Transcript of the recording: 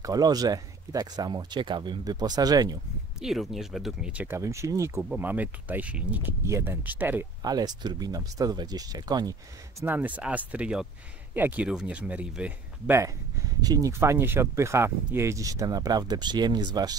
Kolorze i tak samo ciekawym wyposażeniu. I również według mnie ciekawym silniku, bo mamy tutaj silnik 1.4, ale z turbiną 120 koni, znany z Astry J, jak i również Merivy B. Silnik fajnie się odpycha, jeździ się to naprawdę przyjemnie, zwłaszcza